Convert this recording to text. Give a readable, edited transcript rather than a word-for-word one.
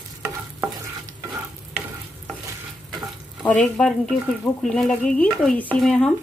और एक बार इनकी खुशबू खुलने लगेगी तो इसी में हम